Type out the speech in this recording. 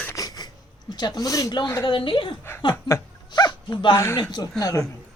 చెత్త ముద్ర ఇంట్లో ఉంది కదండి, బాగానే చూస్తున్నారు.